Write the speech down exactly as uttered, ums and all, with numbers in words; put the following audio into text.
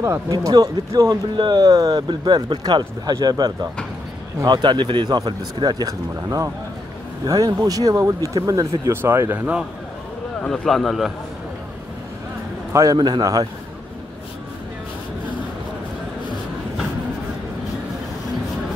قلت له قلت لهم بال بالبارد بال calme، بحاجة باردة. ها تاع livraison في البسكلات يخدموا لهنا. هيا نبوجي ولدي، كملنا الفيديو صاي لهنا. أنا طلعنا ل... هاي من هنا هاي.